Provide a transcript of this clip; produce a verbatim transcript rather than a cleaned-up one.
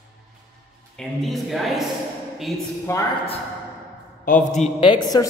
And this, guys, it's part of the exercise.